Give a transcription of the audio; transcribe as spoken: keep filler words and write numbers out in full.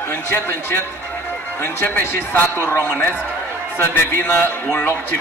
Încet, încet începe și satul românesc să devină un loc civilizat.